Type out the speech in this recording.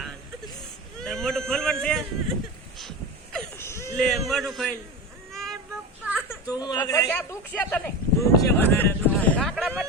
તારે મોઢું ખોલવાનું છે? લે, મોઢું ખોલ. તો હું આગળ પછી આ દુઃખ છે તને? દુઃખ છે, વધારે દુઃખ છે. કાકડા.